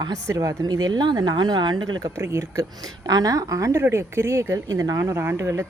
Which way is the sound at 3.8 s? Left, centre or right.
Right.